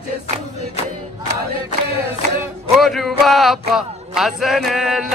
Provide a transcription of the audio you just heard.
ሆዱ ባባ አዘነ።